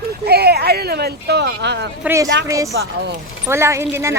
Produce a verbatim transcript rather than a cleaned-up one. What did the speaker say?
Eh, ano naman to? Ah, Fresh, fresh. Ba? Oh. Wala, hindi na.